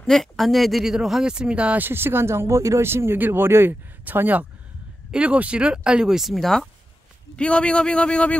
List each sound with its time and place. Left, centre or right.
0.0 s speech: centre; by 1.8 s right
1.8 s speech: right
2.8 s speech: right
4.0 s speech: right
5.1 s speech: right
6.3 s speech: centre
7.3 s speech: left